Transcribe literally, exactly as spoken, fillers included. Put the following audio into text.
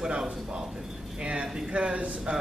What I was involved in. And because uh,